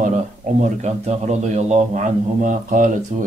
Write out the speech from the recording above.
Ӏумар кӀантах, رضي الله عنهما, قال, цо